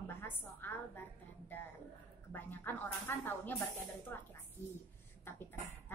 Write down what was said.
Bahas soal bartender. Kebanyakan orang kan taunya bartender itu laki-laki, tapi ternyata